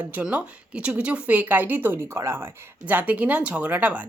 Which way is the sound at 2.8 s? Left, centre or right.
Centre.